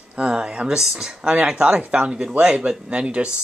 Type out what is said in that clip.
I mean, I thought I found a good way, but then he just